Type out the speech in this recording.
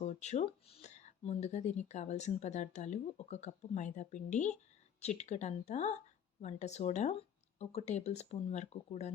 ముందుగా దీనికి కావాల్సిన పదార్థాలు: ఒక కప్పు మైదా పిండి, చిటికెడంతా వంట soda, 1 table spoon వరకు కూడా.